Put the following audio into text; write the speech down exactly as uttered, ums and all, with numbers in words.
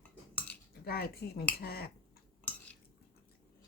ได้ที่มันแคบ